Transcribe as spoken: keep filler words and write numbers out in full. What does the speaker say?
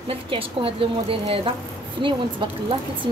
الناس اللي كيعشقوا هذا le modèle هذا فنيون تبارك الله.